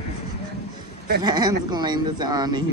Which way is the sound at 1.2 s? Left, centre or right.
Centre.